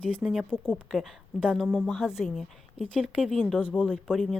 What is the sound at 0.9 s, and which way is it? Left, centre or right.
Speech, centre.